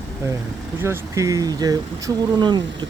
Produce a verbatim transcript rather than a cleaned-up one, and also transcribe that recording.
네, 보시다시피 이제 우측으로는 이제